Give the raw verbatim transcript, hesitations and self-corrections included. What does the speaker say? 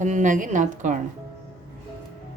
ಚೆನ್ನಾಗಿ ನಾದ್ಕೊಳ್ಳೋಣ.